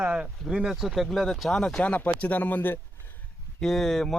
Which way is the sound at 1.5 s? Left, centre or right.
Centre.